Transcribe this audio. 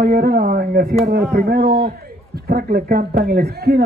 En el cierre del primero, strike le cantan en la esquina.